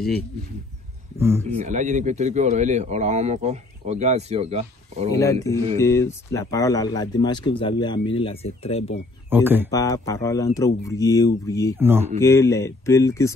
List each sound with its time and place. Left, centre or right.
1.4 s speech: centre
5.2 s speech: centre
9.3 s speech: centre
9.7 s speech: centre
11.8 s speech: centre
12.2 s speech: centre